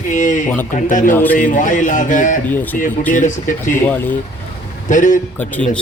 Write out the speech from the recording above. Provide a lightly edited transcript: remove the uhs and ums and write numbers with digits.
வணக்கம். கண்டன உரையின் வாயிலாக இந்திய குடியரசுக் கட்சி அத்வாலே கட்சியின்.